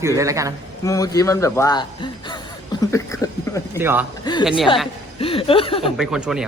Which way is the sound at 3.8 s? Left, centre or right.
Centre.